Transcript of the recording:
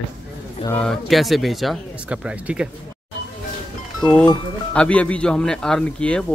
कैसे बेचा इसका प्राइस, ठीक है। तो अभी अभी जो हमने अर्न किए वो।